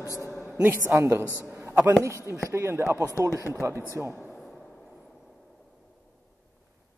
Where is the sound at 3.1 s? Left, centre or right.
Left.